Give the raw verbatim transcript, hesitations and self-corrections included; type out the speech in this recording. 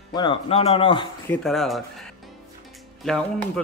Bueno, no, no, no, qué tarado. La, un